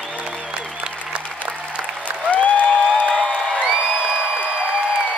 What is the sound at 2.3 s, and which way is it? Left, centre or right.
Applause, left.